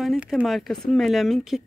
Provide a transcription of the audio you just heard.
Anette markasının melamin kek.